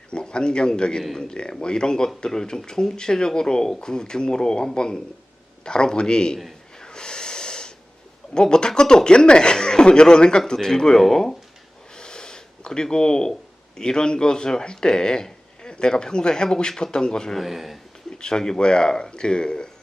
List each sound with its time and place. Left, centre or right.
0.1 s a man's voice: left
6.7 s snort: centre
8.3 s speech: centre
11.9 s a sound: centre
13.7 s speech: centre
17.3 s speech: centre
18.2 s speech: centre